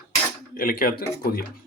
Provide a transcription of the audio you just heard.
ഇലക്കകത്ത് പൊതിയാം.